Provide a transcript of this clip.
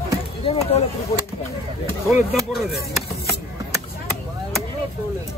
இதே மாதிரி தோல் எப்படி போடுவீங்க? தோல் தான் போடுறது.